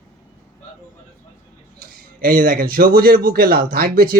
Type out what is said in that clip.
এই যে দেখেন, সবুজের বুকে লাল থাকবে।